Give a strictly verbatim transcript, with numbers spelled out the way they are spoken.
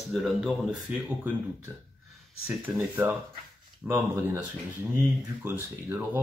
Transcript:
De l'Andorre ne fait aucun doute. C'est un État membre des Nations Unies, du Conseil de l'Europe.